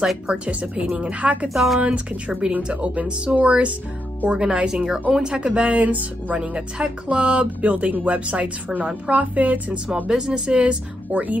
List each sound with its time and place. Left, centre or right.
0.3 s speech: right
1.2 s speech: right
1.5 s a woman's voice: centre
1.9 s speech: right
2.5 s speech: right
4.3 s speech: centre; by 6.4 s right
6.4 s speech: right
10.0 s speech: centre; by 11.3 s right